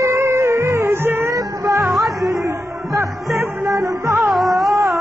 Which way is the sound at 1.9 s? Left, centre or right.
Centre.